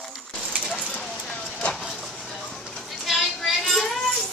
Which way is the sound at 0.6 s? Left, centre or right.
Centre.